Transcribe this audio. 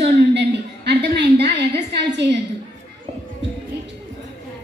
ఉండండి, అర్థమైందా? ఎగస్ట్రాలు చేయొద్దు.